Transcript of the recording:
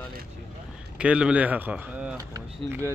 كاين المليح اخا. اخو.